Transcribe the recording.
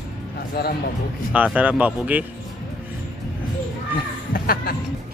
आसाराम बापू की। आसाराम बापू की।